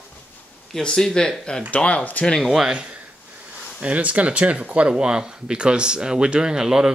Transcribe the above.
You'll see that dial turning away, and it's going to turn for quite a while because we're doing a lot